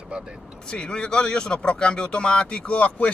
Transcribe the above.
Va detto. Sì, l'unica cosa, io sono pro cambio automatico, a questo.